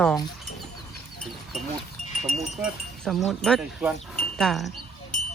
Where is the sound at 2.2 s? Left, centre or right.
Centre.